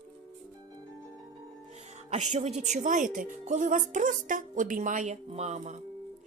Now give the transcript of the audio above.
А що ви відчуваєте, коли вас просто обіймає мама?